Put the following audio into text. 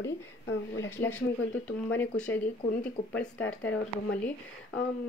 ಲಕ್ಷ್ಮಿಗಂತೂ ತುಂಬಾ ಖುಷಿಯಾಗಿ ಕುಣಿದು ಕುಪ್ಪಳಿಸ್ತಾ ಇರ್ತಾರೆ ಅವ್ರ ರೂಮಲ್ಲಿ.